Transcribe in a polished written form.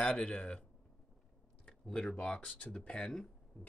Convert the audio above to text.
Added a litter box to the pen.